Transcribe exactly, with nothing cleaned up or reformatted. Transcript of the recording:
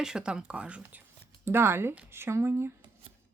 Що там кажуть. Далі, що мені?